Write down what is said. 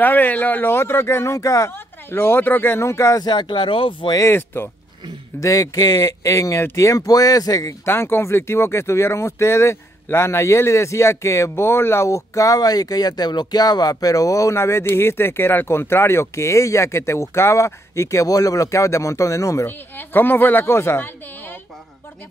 ¿Sabe? Lo otro que nunca se aclaró fue esto, de que en el tiempo ese tan conflictivo que estuvieron ustedes, la Nayeli decía que vos la buscabas y que ella te bloqueaba, pero vos una vez dijiste que era al contrario, que ella que te buscaba y que vos lo bloqueabas de un montón de números. Sí, ¿cómo fue la cosa?